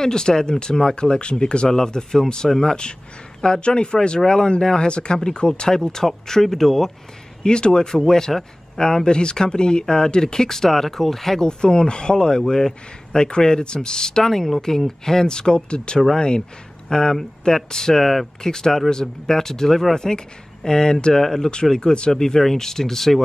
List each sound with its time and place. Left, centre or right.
0.0 s speech: centre
7.4 s speech: left
11.4 s speech: left